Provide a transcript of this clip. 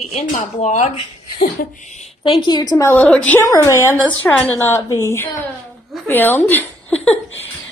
In my blog. Thank you to my little cameraman that's trying to not be filmed.